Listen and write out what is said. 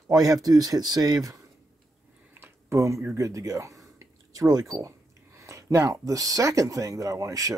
All you have to do is hit save. Boom, you're good to go. It's really cool. Now, the second thing that I want to show